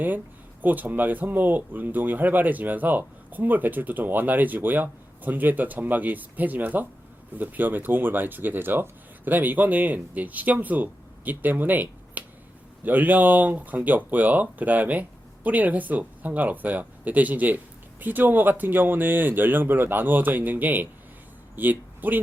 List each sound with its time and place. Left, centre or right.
0.6 s speech: right